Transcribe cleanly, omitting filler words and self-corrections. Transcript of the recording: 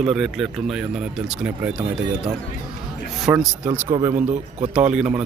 రేట్లు ఎట్లున్నాయి ఏందనేది తెలుసుకునే ప్రయత్నం అయితే చేద్దాం. ఫ్రెండ్స్, తెలుసుకోబోయే ముందు కొత్త వాళ్ళకి మన